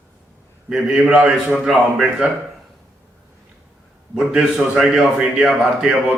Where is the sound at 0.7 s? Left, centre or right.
Centre.